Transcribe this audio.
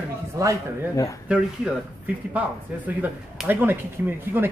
He's lighter, yeah? 30 kilo, like 50 pounds. Yeah? So he's like, I'm gonna kick him, he's gonna.